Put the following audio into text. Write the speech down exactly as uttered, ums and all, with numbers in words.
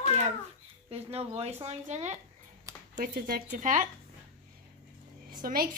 We have, there's no voice lines in it with Detective Hat. So make